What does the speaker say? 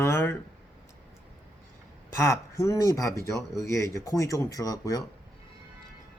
밥, 흑미밥이죠. 여기에 이제 콩이 조금 들어갔고요.